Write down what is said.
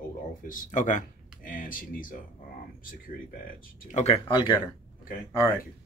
Old office. Okay. And she needs a security badge too. Okay, I'll get her. Okay. All right. Thank you.